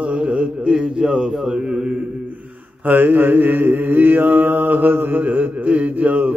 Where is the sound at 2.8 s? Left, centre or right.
Right.